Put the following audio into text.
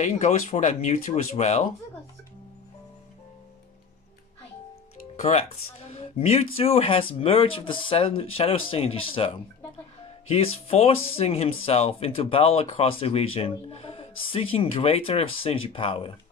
Same goes for that Mewtwo as well. Correct. Mewtwo has merged with the Shadow Synergy Stone. He is forcing himself into battle across the region, seeking greater synergy power.